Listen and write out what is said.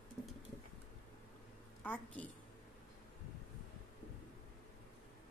Aqui.